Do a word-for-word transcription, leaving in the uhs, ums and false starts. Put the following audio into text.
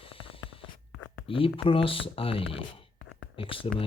이 플러스 i x.